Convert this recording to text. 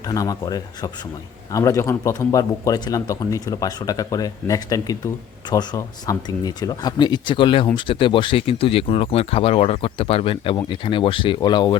ওঠানামা করে সব সময়। আমরা যখন প্রথমবার বুক করেছিলাম তখন নিয়েছিল 500 টাকা করে, নেক্সট টাইম কিন্তু 600 সামথিং নিয়েছিল। আপনি ইচ্ছে করলে হোমস্টেতে বসেই কিন্তু যে কোনো রকমের খাবার অর্ডার করতে পারবেন এবং এখানে বসেই ওলা উবের।